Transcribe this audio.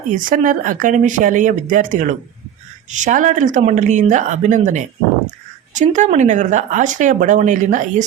SNR academy ಶಾಲೆಯ ವಿದ್ಯಾರ್ಥಿಗಳು. ಶಾಲಾಡಳಿತ ಮಂಡಳಿಯಿಂದ ಅಭಿನಂದನೆ. ಚಿಂತಾಮಣಿ ನಗರದ ಆಶ್ರಯ ಬಡಾವಣೆಯಲ್ಲಿನ.